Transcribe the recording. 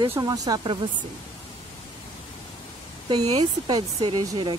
Deixa eu mostrar para você. Tem esse pé de cerejeira.